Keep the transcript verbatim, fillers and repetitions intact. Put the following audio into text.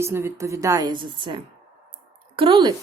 Звісно, відповідає за це. Кролик.